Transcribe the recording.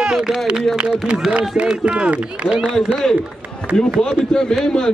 Mandar aí a minha visão, certo, mano? É nóis aí. E o Bob também, mano.